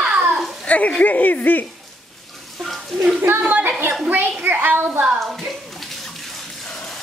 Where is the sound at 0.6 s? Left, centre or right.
Left.